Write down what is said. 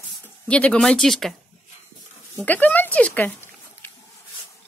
Где такой мальчишка? Какой мальчишка?